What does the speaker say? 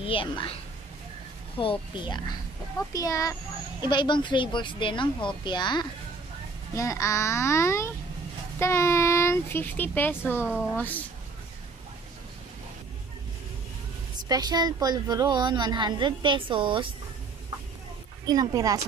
Yema. Hopia. Hopia. Iba-ibang flavors din ng hopia. Yan ay 10, 50 pesos. Special polvoron, 100 pesos. Ilang piraso?